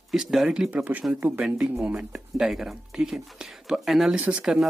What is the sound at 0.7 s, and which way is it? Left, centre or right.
Speech, right.